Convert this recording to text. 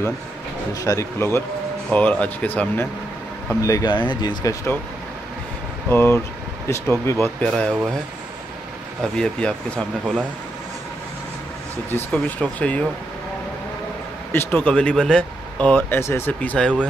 Shariq blogger, और आज के सामने हम लेके आए हैं जीन्स का स्टॉक, और स्टॉक भी बहुत प्यारा आया हुआ है, अभी अभी आपके सामने खोला है। तो जिसको भी स्टॉक चाहिए हो, स्टॉक अवेलेबल है और ऐसे ऐसे पीस आए हुए हैं।